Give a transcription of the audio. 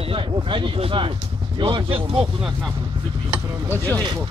Его вообще сбоку надо нахуй цепить. Зачем?